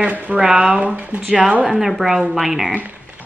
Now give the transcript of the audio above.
Their brow gel and their brow liner.